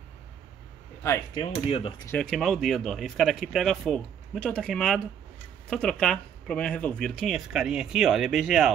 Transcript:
Ai, queima o dedo, ó. Que chega a queimar o dedo, ó. Esse cara aqui pega fogo. O multijogo tá queimado. Só trocar, problema resolvido. Quem é esse carinha aqui, ó? Ele é BGA,